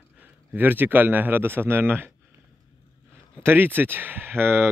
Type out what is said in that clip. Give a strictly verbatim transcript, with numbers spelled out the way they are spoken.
Вертикальная, градусов, наверное, тридцать.